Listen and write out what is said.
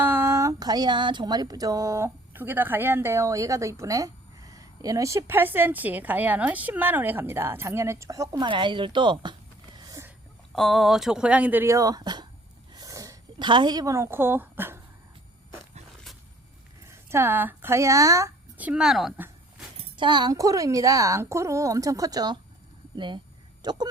가이아 정말 이쁘죠. 두 개 다 가이아인데요. 얘가 더 이쁘네. 얘는 18cm, 가이아는 10만원에 갑니다. 작년에 조그만 아이들도 저 고양이들이요 다 헤집어 놓고. 자, 가이아 10만원. 자, 앙코르입니다. 앙코르 엄청 컸죠. 네, 조금.